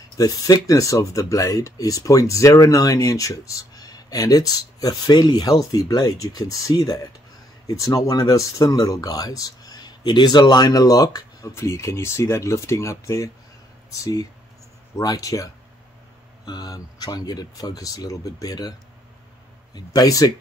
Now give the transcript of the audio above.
The thickness of the blade is 0.09 inches, and it's a fairly healthy blade. You can see that. It's not one of those thin little guys. It is a linerlock. Hopefully, can you see that lifting up there? See, right here. Try and get it focused a little bit better. Basic.